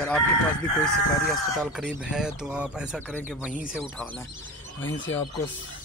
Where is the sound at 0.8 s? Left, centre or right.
Centre.